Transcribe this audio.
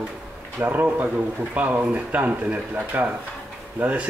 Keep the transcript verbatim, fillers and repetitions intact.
La ropa que ocupaba un estante en el placar, la